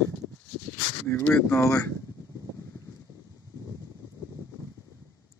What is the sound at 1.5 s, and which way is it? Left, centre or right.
Speech, left.